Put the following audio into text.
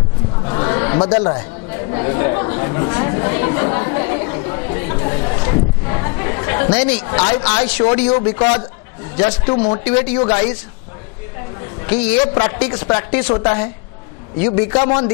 बदल रहा है। नहीं, I showed you because just to motivate you guys कि ये प्रैक्टिस होता है। You become on.